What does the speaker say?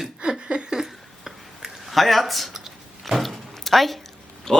Hayat. Ay.